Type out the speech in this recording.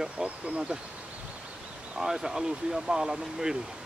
Otto näitä Aisa-alusia maalannut milloin.